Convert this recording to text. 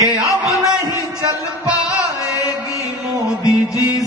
अब नहीं चल पाएगी मोदी जी।